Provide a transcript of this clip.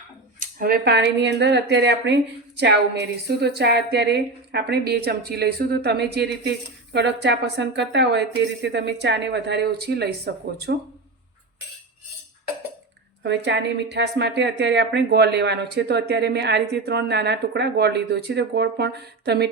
હવે પાણીની અંદર અત્યારે આપણે ચા ઉમેરીશું. તો ચા અત્યારે આપણે 2 ચમચી લઈશું. તો તમે જે રીતે કડક ચા પસંદ કરતા હોય તે રીતે તમે ચાને વધારે ઓછી લઈ શકો છો. હવે ચાની મીઠાશ માટે અત્યારે આપણે ગોળ લેવાનો છે. તો અત્યારે મેં આ રીતે 3 નાના ટુકડા ગોળ લીધો છે. તો ગોળ પણ તમે